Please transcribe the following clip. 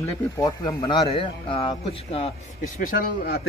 गमले पे पॉट पे हम बना रहे हैं कुछ स्पेशल।